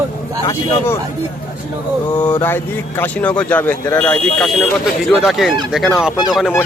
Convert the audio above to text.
কাশীনগর। তো রায়দিঘি কাশীনগর যাবে। যারা রায়দিঘি কাশীনগর তো ভিডিও দেখেন, দেখে নাও আপনাদের ওখানে।